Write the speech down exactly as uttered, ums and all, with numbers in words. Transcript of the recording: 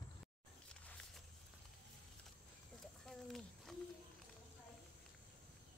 Hai mươi nghìn.